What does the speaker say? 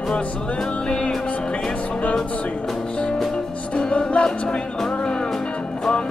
Rustling leaves, peaceful though it seems, still a lot to be learned from.